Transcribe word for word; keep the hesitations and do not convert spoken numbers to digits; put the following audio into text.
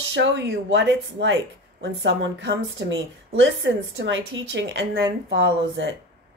Show you what it's like when someone comes to me, listens to my teaching, and then follows it.